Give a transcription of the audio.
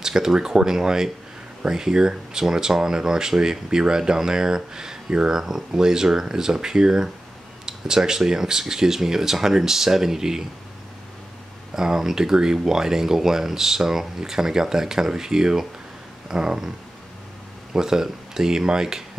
It's got the recording light right here, so when it's on, it'll actually be red down there. Your laser is up here. It's actually, excuse me, it's 170 degree wide angle lens, so you kind of got that kind of view with it. The mic